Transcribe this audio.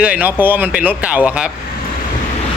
รื่อยๆเนาะเพราะว่ามันเป็นรถเก่าอะครับ